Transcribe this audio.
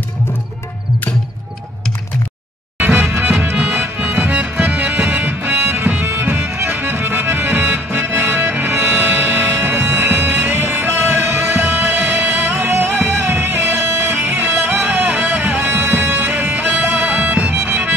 (no speech)